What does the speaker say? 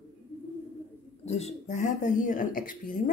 Dus we hebben hier een experiment.